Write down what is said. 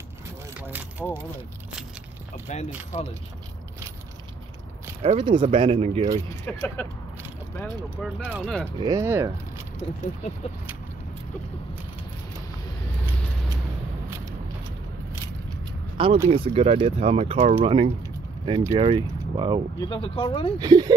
Oh, like abandoned college. Everything's abandoned in Gary. Abandoned or burned down, huh? Yeah. I don't think it's a good idea to have my car running in Gary. Wow. You left the car running?